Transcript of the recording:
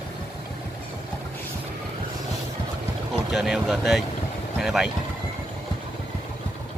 Khô Chanel GT 207.